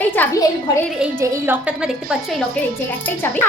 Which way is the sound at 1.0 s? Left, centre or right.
Centre.